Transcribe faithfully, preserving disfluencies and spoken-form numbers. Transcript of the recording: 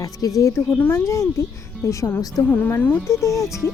আজকে যেহেতু হনুমান জয়ন্তী, তাই সমস্ত হনুমান মূর্তিতেই আজকে।